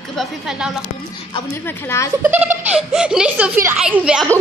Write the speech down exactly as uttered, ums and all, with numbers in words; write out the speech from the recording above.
Gib auf jeden Fall einen Daumen nach oben, abonniert meinen Kanal. Nicht so viel Eigenwerbung.